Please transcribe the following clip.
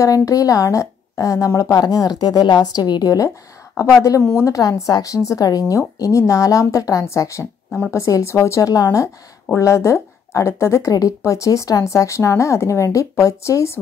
എൻട്രിയിലാണ് നമ്മൾ പറഞ്ഞു നിർത്തിയത് ലാസ്റ്റ് വീഡിയോയിൽ. അപ്പോൾ അതിൽ 3 ട്രാൻസാക്ഷൻസ് കഴിഞ്ഞു. ഇനി നാലാമത്തെ ട്രാൻസാക്ഷൻ നമ്മളിപ്പോൾ സെയിൽസ് വൗച്ചറിലാണ് ഉള്ളത്. അടുത്തത് ക്രെഡിറ്റ് പർച്ചേസ് ട്രാൻസാക്ഷനാണ്. അതിനുവേണ്ടി പർച്ചേസ്